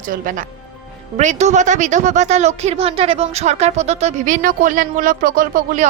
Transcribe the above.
চলবে না। বৃদ্ধ ভাতা, বিধবা ভাতা, লক্ষ্মীর ভাণ্ডার এবং সরকার প্রদত্ত বিভিন্ন কল্যাণমূলক প্রকল্পগুলি।